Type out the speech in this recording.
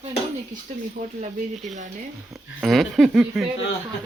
నీకు ఇష్టం ఈ హోటల్ అబేదిటిలానే.